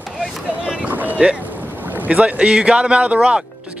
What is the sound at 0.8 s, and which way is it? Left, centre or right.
Boat, right.